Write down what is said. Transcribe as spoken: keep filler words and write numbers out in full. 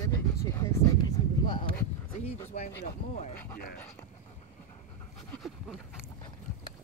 Everybody took his side because he was little, so he just wound it up more. Yeah.